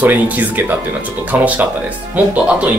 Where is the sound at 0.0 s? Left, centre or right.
Right.